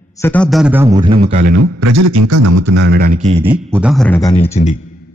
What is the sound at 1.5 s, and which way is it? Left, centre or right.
A man's voice, right.